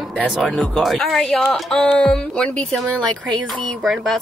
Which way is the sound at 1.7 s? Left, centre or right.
Centre.